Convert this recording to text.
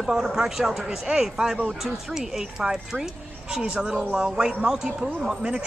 Baldwin Park Shelter is A5023853. She's a little white Maltipoo, miniature.